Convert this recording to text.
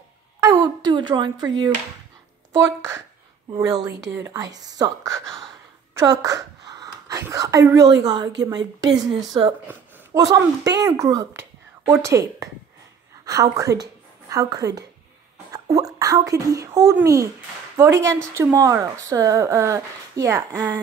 I will do a drawing for you. Fork. Really, dude, I suck. Truck. I really gotta get my business up. Or else I'm bankrupt. Or tape. How could he hold me? Voting ends tomorrow. So, yeah, and.